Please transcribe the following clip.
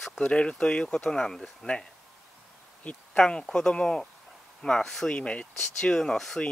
作れるということなんですね。一旦子供、水面、地中の水